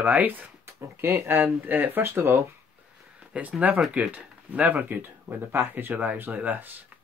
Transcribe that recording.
Arrived. Okay, and first of all, it's never good, never good when the package arrives like this.